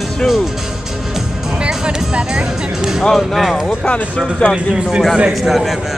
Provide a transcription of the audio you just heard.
Shoes. Barefoot is better. Oh no! What kind of shoes y'all giving away?